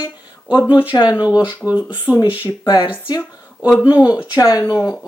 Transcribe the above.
1 чайну ложку суміші перців, 1 чайну